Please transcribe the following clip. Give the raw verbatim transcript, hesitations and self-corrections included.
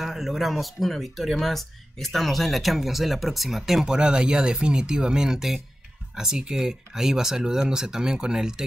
Logramos una victoria más. Estamos en la Champions de la próxima temporada ya definitivamente. Así que ahí va saludándose también con el técnico.